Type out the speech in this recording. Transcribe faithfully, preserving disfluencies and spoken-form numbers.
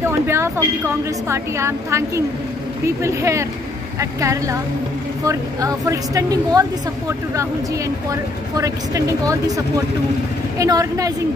On behalf of the Congress Party, I am thanking people here at Kerala for uh, for extending all the support to Rahulji and for, for extending all the support to in organizing.